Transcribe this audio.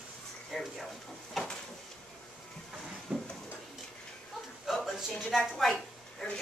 There we go. Oh, let's change it back to white. There we go.